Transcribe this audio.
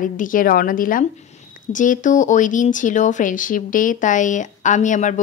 দিকে রওনা দিলাম। যেহেতু ওই দিন ছিল ফ্রেন্ডশিপ ডে, তাই আমি আমার